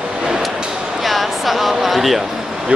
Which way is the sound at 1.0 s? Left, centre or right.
Centre.